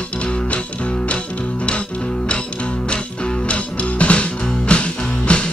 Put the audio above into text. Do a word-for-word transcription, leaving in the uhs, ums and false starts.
(no speech)